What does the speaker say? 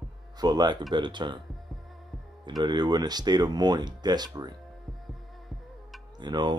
For lack of a better term. You know, they were in a state of mourning, desperate. You know,